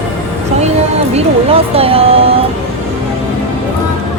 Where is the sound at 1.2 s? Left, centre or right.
Centre.